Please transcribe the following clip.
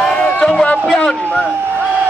中国人不要你们。